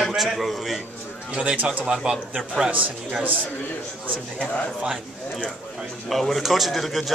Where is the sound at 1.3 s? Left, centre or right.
Right.